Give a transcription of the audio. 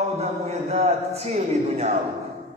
Da mu je dat cijeli dunjaluk.